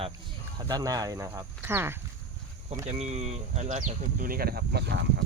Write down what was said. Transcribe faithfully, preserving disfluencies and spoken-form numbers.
ด้านหน้าเลยนะครับ ค่ะ ผมจะมีอันแรกคือดูนี่กันนะครับมะขามครับ